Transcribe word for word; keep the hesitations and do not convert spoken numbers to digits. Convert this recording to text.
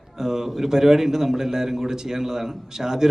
ഒരു പരിപാടിയുണ്ട്, നമ്മളെല്ലാവരും കൂടെ ചെയ്യാനുള്ളതാണ്. പക്ഷെ ആദ്യം.